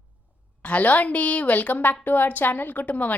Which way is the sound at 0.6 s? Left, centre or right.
Left.